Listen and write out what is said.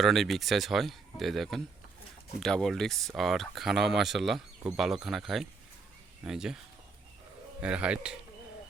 ধরনের big size হয়। দিয়ে দেখেন ডাবল ডিস্ক, আর খানাও মাশাল্লাহ খুব ভালো খানা খায়। এই যে এর হাইট।